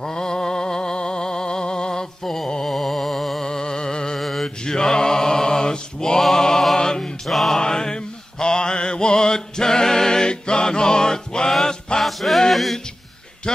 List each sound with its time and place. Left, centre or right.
0.0 s music: left
2.6 s music: centre
3.4 s music: left
4.2 s mantra: centre
4.6 s mantra: left
6.3 s a sound: centre
7.2 s music: centre
7.6 s mantra: left
12.0 s music: centre